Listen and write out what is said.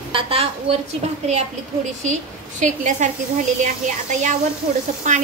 आता वरची भाकरी आपली थोडीशी शेकल्यासारखी झालेली आहे. आता यावर थोडंसं पाणी.